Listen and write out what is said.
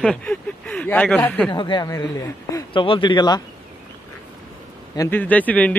यादगार दिन हो गया मेरे लिए। ଚପଲ ଛିଡ଼ିଗଲା। ଏନ୍ତି ଯାଇସି ଭେଣ୍ଡି।